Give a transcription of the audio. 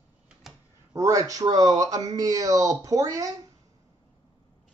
Retro Emile Poirier.